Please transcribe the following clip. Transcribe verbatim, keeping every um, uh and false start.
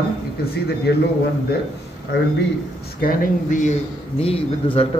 You can see that yellow one there. I will be scanning the knee with this ultra.